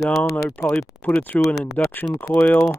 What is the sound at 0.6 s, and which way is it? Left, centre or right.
Speech, centre.